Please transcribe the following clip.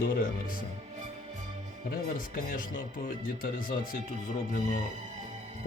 До реверса. Реверс, звісно, по деталізації тут зроблено.